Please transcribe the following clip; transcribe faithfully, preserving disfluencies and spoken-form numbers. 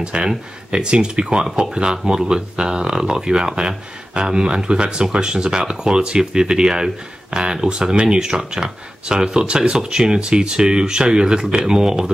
ten. It seems to be quite a popular model with uh, a lot of you out there, um, and we've had some questions about the quality of the video and also the menu structure. So I thought I'd take this opportunity to show you a little bit more of the